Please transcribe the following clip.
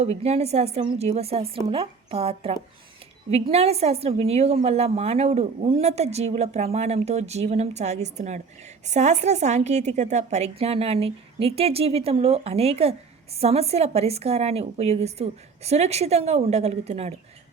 విజ్ఞాన శాస్త్రం, జీవశాస్త్రముల పాత్ర. విజ్ఞాన శాస్త్రం వినియోగం వల్ల మానవుడు ఉన్నత జీవుల ప్రమాణంతో జీవనం సాగిస్తున్నాడు. శాస్త్ర సాంకేతికత పరిజ్ఞానాన్ని నిత్య జీవితంలో అనేక సమస్యల పరిష్కారాన్ని ఉపయోగిస్తూ సురక్షితంగా ఉండగలుగుతున్నాడు.